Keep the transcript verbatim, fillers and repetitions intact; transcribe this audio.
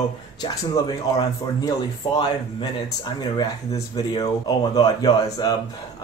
Jackson Loving R M for nearly five minutes. I'm gonna react to this video. Oh my god, guys, um,